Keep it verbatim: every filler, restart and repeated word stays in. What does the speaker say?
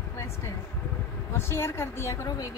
Request है। और share कर दिया करो भाई।